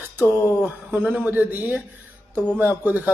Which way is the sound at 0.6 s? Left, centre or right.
Right.